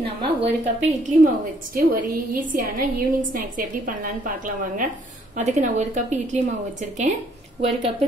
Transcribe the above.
நம்ம ஒரு கப்பு இட்லி மாவு வச்சுட்டு ஒரு ஈஸியான ஈவினிங் ஸ்நாக்ஸ் எப்படி பண்ணலான்னு பார்க்கலாம் வாங்க. அதுக்கு நான் ஒரு கப்பு இட்லி மாவு வச்சுருக்கேன். ஒரு கப்பு